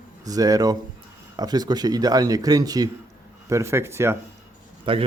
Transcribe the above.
Zero. A wszystko się idealnie kręci. Perfekcja. Także.